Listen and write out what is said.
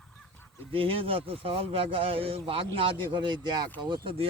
দেহে যত সওয়াল বাঘ না দেখে দেখ অবস্থা দিয়ে।